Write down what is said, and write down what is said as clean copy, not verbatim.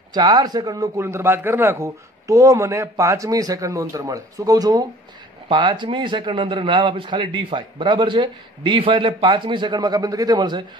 4 સેકન્ડનું કુલ અંતર બાદ કરી નાખું તો મને પાંચમી સેકન્ડનું અંતર મળે. શું કહું છું? પાંચમી સેકન્ડ અંદર નામ આપીશ ખાલી ડી ફાઈવ, બરાબર છે? ડી ફાઈવ એટલે પાંચમી સેકન્ડમાં કાપીને કેટલી મળશે?